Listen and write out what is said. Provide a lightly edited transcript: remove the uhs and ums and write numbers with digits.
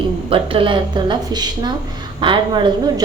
ಭಟ್ರೆಲ್ಲ ಇರ್ತಾರಲ್ಲ, ಫಿಶ್ನ ಆ್ಯಡ್ ಮಾಡಿದ್ರು.